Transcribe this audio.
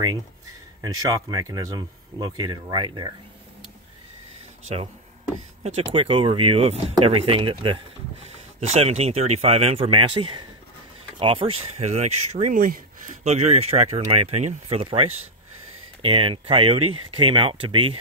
Ring and shock mechanism located right there. So that's a quick overview of everything that the 1735N from Massey offers. It's an extremely luxurious tractor, in my opinion, for the price. And Kioti came out to be